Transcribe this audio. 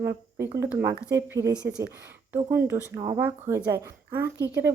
তোমার পিকলু তোমার কাছে ফিরে এসেছে। তখন জ্যোৎস্না অবাক হয়ে যায়, কী করে?